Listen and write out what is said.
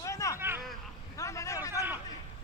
Calma, negro, calma.